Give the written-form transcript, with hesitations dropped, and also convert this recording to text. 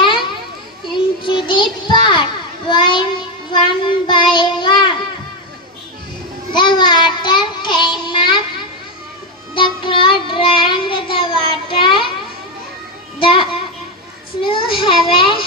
Into the pot, one by one. The water came up. The crow drank the water. The flew away.